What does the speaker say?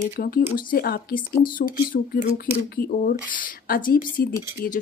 क्योंकि उससे आपकी स्किन सूखी सूखी, रूखी रूखी और अजीब सी दिखती है। जो।